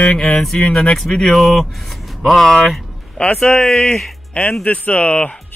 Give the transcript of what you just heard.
And see you in the next video. Bye. As I end this